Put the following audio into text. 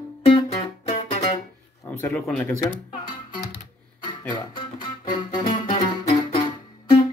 Vamos a hacerlo con la canción. Ahí va.